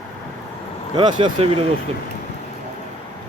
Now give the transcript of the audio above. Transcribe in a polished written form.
Gracias sevgili dostum.